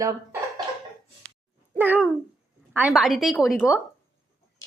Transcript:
আমি বাড়িতেই করি গো।